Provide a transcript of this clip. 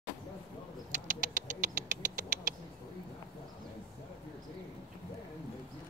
Just go to the contest page at Kix1063.com and set up your team. Then make your